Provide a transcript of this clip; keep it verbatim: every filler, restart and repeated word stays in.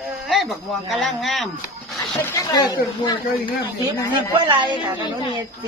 เอ้ยบักม่วงกำลังงาม แค่ต้นบัวก็งาม สิบสิบกว่าไรค่ะขนมนี่